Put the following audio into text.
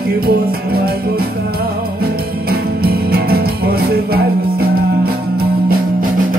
Que você vai gostar, você vai gostar.